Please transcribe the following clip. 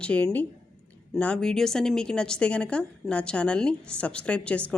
చేయండి. నా వీడియోస్ అన్ని మీకు నచ్చితే కనుక నా ఛానల్ని సబ్స్క్రైబ్ చేసుకోండి.